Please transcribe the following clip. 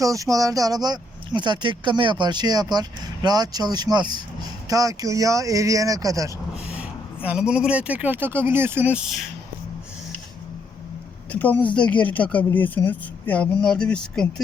Çalışmalarda araba mesela tekleme yapar, şey yapar, rahat çalışmaz. Ta ki o yağ eriyene kadar. Yani bunu buraya tekrar takabiliyorsunuz. Tıpamızı da geri takabiliyorsunuz. Ya bunlarda bir sıkıntı.